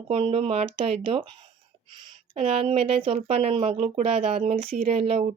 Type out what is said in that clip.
ಕೊಂಡು ಮಾಡ್ತಾಯಿದ್ದು. ಅದಾದಮೇಲೆ ಸ್ವಲ್ಪ ನನ್ನ ಮಗಳು ಕೂಡ ಅದಾದಮೇಲೆ ಸೀರೆ ಎಲ್ಲ.